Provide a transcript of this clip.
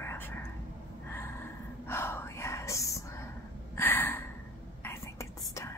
Forever. Oh, yes. I think it's time.